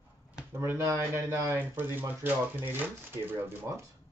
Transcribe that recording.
Number 999 for the Montreal Canadiens, Gabriel Dumont.